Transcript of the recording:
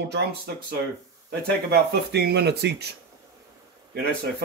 Drumsticks, so they take about 15 minutes each. You know, so